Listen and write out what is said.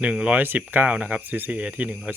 119 นะครับ CCA ที่